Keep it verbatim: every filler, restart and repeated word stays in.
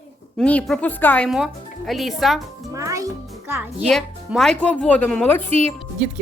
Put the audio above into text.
Ні, пропускаємо. Аліса. Майка. Є. Майку обводимо. Молодці. Дітки.